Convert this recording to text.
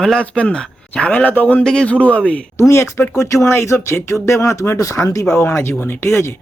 ঝামেলা আসবেন না, ঝামেলা তখন থেকেই শুরু হবে। তুমি এক্সপেক্ট করছো মারা এইসব ছেদ দিয়ে মারা তুমি একটু শান্তি পাবো মারা জীবনে, ঠিক আছে?